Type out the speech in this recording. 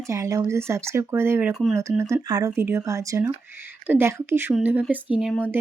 চ্যানেলটা অবশ্যই সাবস্ক্রাইব করে দেবে এরকম নতুন নতুন আরও ভিডিও পাওয়ার জন্য। তো দেখো কি সুন্দরভাবে স্কিনের মধ্যে।